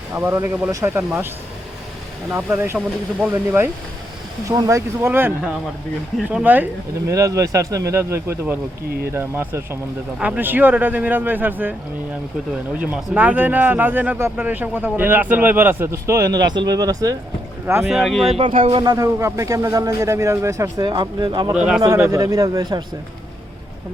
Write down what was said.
আবার অনেকে বলে শয়তান মাছ। মানে আপনারা এই সম্বন্ধে কিছু বলবেন নি ভাই? শোন ভাই, কিছু বলবেন? আমার দিকে। শোন ভাই, এটা মিরাজ ভাই ছাড়ছে, মিরাজ ভাই কইতে পারবো কি এটা মাছের সম্বন্ধে ব্যাপার। আপনি শিওর এটা যে মিরাজ ভাই ছাড়ছে? আমি কইতে পারি না। ওই যে মাছ না যায় না, না যায় না তো আপনার এইসব কথা বলেন। এখানে রাসেল ভাইপার আছে দোস্ত, এখানে রাসেল ভাইপার আছে। রাসেল ভাইপার থাকুক আর না থাকুক, আপনি কেমনে জানলেন যে এটা মিরাজ ভাই ছাড়ছে? আপনি আমার তো মনে হয় না যে এটা মিরাজ ভাই ছাড়ছে।